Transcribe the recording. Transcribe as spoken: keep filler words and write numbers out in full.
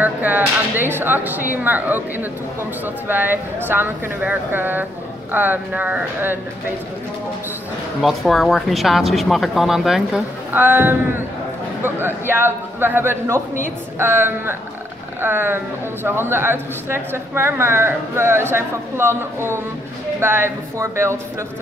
Werken aan deze actie, maar ook in de toekomst dat wij samen kunnen werken um, naar een betere toekomst. Wat voor organisaties mag ik dan aan denken? Um, ja, we hebben het nog niet um, um, onze handen uitgestrekt, zeg maar. Maar we zijn van plan om bij bijvoorbeeld Vluchten.